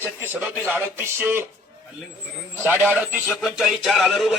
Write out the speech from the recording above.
36, 37, 3800, 38.5, 39, 4000 रुपये.